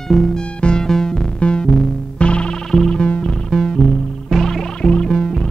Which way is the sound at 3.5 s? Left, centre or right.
Centre.